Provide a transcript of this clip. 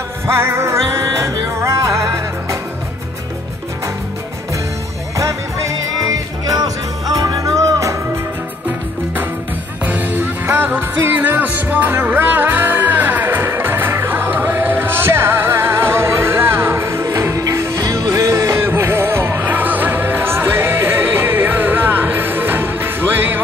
Fire in your eyes. Happy beat goes it on and on. I don't feel us wanna ride. Shout out loud, you have a war. Stay alive, flame.